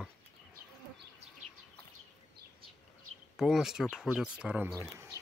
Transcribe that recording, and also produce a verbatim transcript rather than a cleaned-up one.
Полностью обходят стороной.